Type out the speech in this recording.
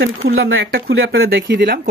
আমি খুললাম না, একটা খুলে আপনাদের দেখিয়ে দিলাম।